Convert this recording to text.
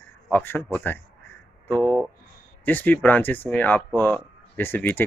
Option होता है। तो जिस भी ब्रांचेस में आप जैसे बीटेक।